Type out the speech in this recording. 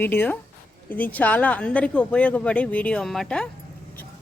Video ఇది చాలా అందరికీ ఉపయోగపడే వీడియో అన్నమాట.